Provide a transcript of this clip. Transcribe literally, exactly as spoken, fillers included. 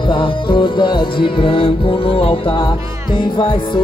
Tá toda de branco no altar, quem vai